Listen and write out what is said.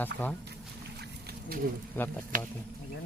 Last one. Lap tak.